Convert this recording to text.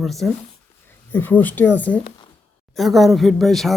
পারছেন। এই ফোর্সটি আছে 11 ফিট বাই 7।